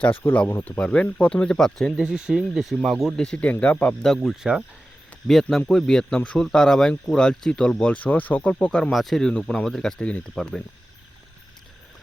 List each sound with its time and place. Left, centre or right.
0.2 s speech: left
0.6 s speech: centre
2.0 s speech: centre
3.2 s speech: centre
4.4 s speech: centre
5.3 s speech: centre
8.9 s speech: centre